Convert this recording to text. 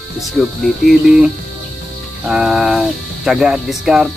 Scoop DTV, Tiyaga at Discarte.